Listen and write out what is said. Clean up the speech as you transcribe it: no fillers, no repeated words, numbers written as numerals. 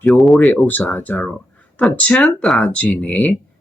ပြောတဲ့ဥစ္စာကကြတော့သူချမ်းသာချင်တယ်။